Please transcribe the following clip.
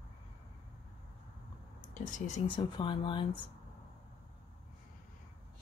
Just using some fine lines.